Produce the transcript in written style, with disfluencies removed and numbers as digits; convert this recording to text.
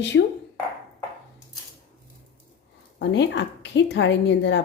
અને આખી થાળીની અંદર.